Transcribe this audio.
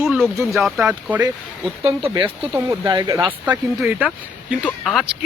লোকজন যাতায়াত করে, অত্যন্ত ব্যস্ততম জায়গা রাস্তা কিন্তু এটা। কিন্তু আজকে।